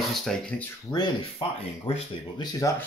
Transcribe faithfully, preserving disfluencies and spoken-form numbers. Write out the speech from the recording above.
Steak, and it's really fatty and gristly, but this is actually